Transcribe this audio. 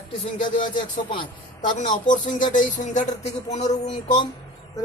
একটি সংখ্যা দেওয়া আছে 105, তার মানে অপর সংখ্যাটা এই সংখ্যাটার থেকে 15 গুণ কম। তাহলে